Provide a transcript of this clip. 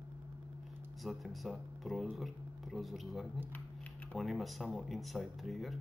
Zatim za prozor, prozor zadnji, on ima samo inside trigger.